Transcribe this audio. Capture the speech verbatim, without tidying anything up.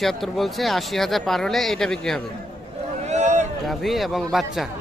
ছিয়াত্তর বলছে, আশি হাজার পার হলে এটা বিক্রি হবে। গাভী এবং বাচ্চা।